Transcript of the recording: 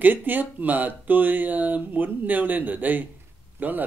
Kế tiếp mà tôi muốn nêu lên ở đây đó là.